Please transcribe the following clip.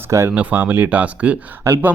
ആയിരുന്നു family task. അല്പം.